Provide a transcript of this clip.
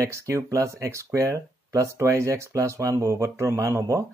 X cube plus x square plus twice x plus 1 বহুপদটোৰ মান হ'ব।